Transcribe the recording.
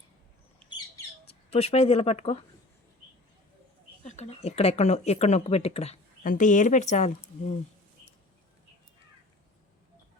పుష్ప, ఇది ఇలా పట్టుకో. ఇక్కడ ఇక్కడ నొక్కు పెట్టి ఇక్కడ అంతే, ఏలు పెట్టి చాలు.